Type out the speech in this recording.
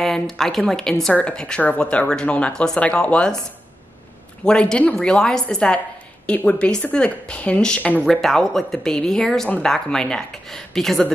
And I can like insert a picture of what the original necklace that I got was. What I didn't realize is that it would basically like pinch and rip out like the baby hairs on the back of my neck because of the